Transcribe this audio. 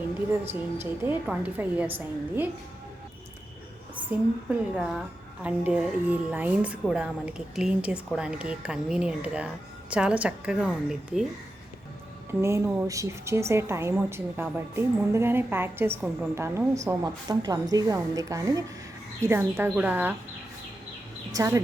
Interior చేయించి అయితే 25 years అయింది. సింపుల్గా అండ్ ఈ లైన్స్ కూడా మనకి క్లీన్ చేసుకోవడానికి కన్వీనియంట్గా చాలా చక్కగా ఉండిద్ది. నేను షిఫ్ట్ చేసే టైం వచ్చింది కాబట్టి ముందుగానే ప్యాక్ చేసుకుంటుంటాను. సో మొత్తం క్లమ్జీగా ఉంది, కానీ ఇదంతా కూడా చాలా.